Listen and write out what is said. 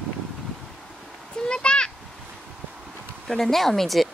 冷た。これね、お水。